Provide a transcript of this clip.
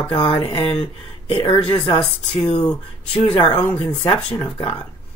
God, and it urges us to choose our own conception of God.